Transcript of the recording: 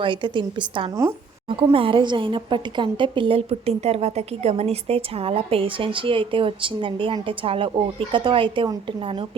అయితే తినిపిస్తాను. నాకు మ్యారేజ్ అయినప్పటికంటే పిల్లలు పుట్టిన తర్వాతకి గమనిస్తే చాలా పేషెన్సీ అయితే వచ్చిందండి. అంటే చాలా ఓపికతో అయితే ఉంటున్నాను.